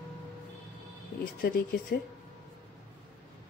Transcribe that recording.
इस तरीके से।